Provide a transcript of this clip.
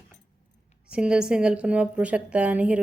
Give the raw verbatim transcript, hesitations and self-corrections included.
Single single पण वापरू शकता आणि हिरव्या.